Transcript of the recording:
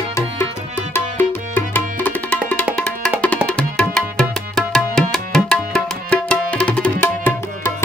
(no speech)